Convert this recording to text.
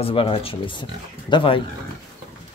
Разворачивайся. Давай.